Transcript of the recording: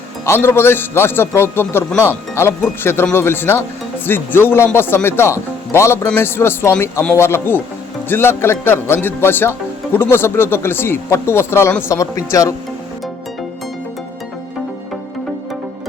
ఆంధ్రప్రదేశ్ రాష్ట్ర ప్రభుత్వం తరపున అలంపూర్ క్షేత్రంలో వెలిసిన శ్రీ జోగులాంబ సమేత బాలబ్రహ్మేశ్వర స్వామి అమ్మవార్లకు జిల్లా కలెక్టర్ రంజిత్ బాషా కుటుంబ సభ్యులతో కలిసి పట్టు వస్త్రాలను సమర్పించారు.